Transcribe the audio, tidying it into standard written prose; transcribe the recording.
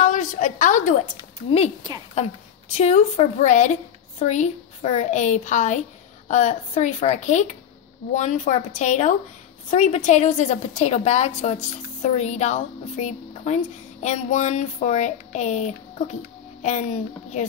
I'll do it. Me. Okay. 2 for bread, 3 for a pie, 3 for a cake, 1 for a potato. 3 potatoes is a potato bag, so it's $3, free coins, and 1 for a cookie. And here's